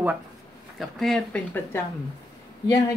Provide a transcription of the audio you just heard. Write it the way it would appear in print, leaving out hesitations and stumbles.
วจกับแพทย์เป็นประจำ ยา